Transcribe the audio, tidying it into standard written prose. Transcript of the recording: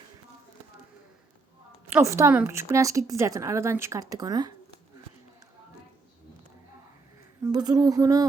Of, tamam, Küçük Prens gitti zaten. Aradan çıkarttık onu. Buz ruhunu.